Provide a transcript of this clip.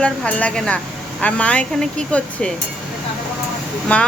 আর ভাল লাগে না। আর মা এখানে কি করছে? মা।